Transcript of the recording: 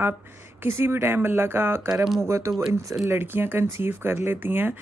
आप किसी भी टाइम अल्लाह का करम होगा तो वो इन लड़कियां कंसीव कर लेती हैं।